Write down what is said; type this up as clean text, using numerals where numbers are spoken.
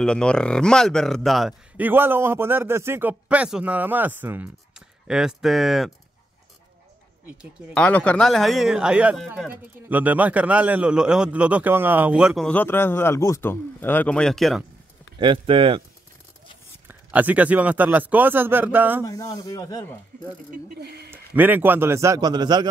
Lo normal, ¿verdad? Igual lo vamos a poner de 5 pesos nada más. A los carnales ahí, los demás carnales, los dos que van a jugar con nosotros, eso es al gusto, eso es como ellas quieran. Así que así van a estar las cosas, ¿verdad? Miren cuando les salga.